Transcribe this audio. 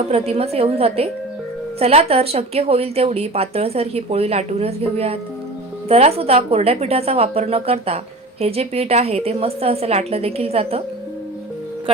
अप्रतिमच येऊन जाते. चला तर शक्य होईल तेवढी पातळसर ही पोळी लाटूनच घेऊयात. जरा सुद्धा कोरड्या पिठाचा वापर न करता हे जे पीठ आहे ते मस्त असं लाटलं देखील जातं.